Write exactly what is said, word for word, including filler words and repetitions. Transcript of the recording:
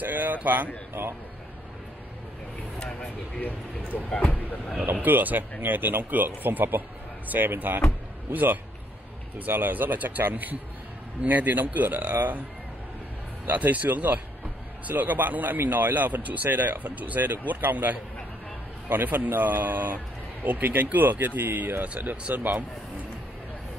Sẽ thoáng đó. Đóng cửa xem, nghe tiếng đóng cửa có phầm phập không? Xe bên Thái. Úi giời, thực ra là rất là chắc chắn. Nghe tiếng đóng cửa đã đã thấy sướng rồi. Xin lỗi các bạn, lúc nãy mình nói là phần trụ C đây ạ, phần trụ C được vuốt cong đây. Còn cái phần uh, ô kính cánh cửa kia thì sẽ được sơn bóng.